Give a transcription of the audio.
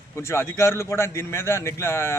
కొంచెం అధికారులు కూడా దీని మీద.